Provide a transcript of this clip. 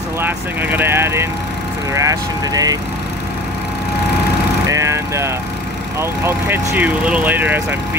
The last thing I gotta add in to the ration today, and I'll catch you a little later as I'm feeding.